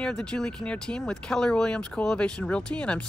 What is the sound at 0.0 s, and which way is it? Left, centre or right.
Speech, centre.